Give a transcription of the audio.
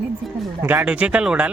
गाडी चिखल उडाल.